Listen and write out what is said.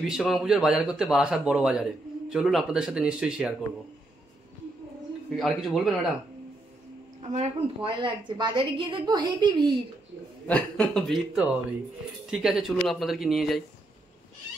বিশ্বকর্মা পুজোর বাজার করতে বারাসাত বড় বাজারে। চলুন আপনাদের সাথে নিশ্চয়ই শেয়ার করব। আর কিছু বলবেন ম্যাডাম? আমার এখন ভয় লাগছে, বাজারে গিয়ে দেখবো হেভি ভিড়। ভিড় তো হবেই। ঠিক আছে, চলুন আপনাদেরকে নিয়ে যাই।